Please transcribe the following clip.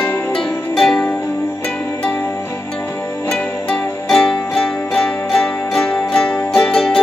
(no speech)